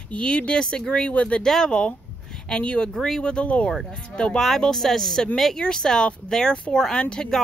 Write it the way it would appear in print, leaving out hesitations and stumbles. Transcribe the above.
You disagree with the devil and you agree with the Lord. That's right. The Bible says, submit yourself therefore unto